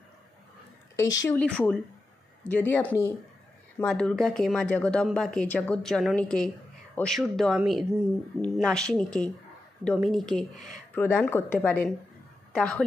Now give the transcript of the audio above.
এই শিউলি ফুল যদি আপনি মা দুর্গাকে, মা জগদম্বাকে, জগৎজননীকে, অসুর নাশিনীকে, দমিনীকে প্রদান করতে পারেন, তাহলে।